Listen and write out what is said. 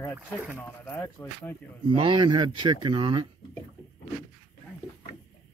Had chicken on it. I actually think it was. Mine had chicken on it.